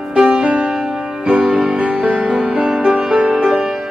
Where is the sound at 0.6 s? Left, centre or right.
Centre.